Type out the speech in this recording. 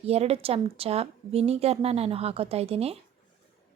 2 ಚಮಚ ವಿನಿಗರ್ನ ನಾನು ಹಾಕೋತಾ ಇದ್ದೀನಿ.